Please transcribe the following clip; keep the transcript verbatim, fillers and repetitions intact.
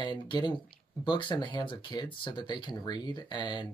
And getting books in the hands of kids so that they can read and